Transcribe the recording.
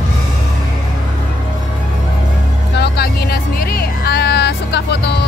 Kalau Kak Gina sendiri suka foto